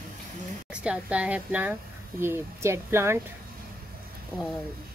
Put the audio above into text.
Next आता है अपना ये जेड प्लांट और।